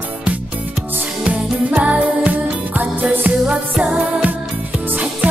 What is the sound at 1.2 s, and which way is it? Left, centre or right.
Music, right.